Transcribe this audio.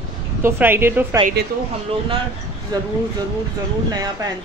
तो Friday to Friday तो हम लोग ना ज़रूर ज़रूर ज़रूर नया पहनते।